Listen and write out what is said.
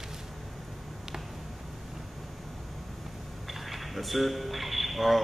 That's it.